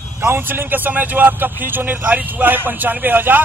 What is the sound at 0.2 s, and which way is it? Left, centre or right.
A man's voice, right.